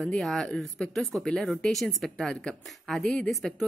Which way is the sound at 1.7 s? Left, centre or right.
Centre.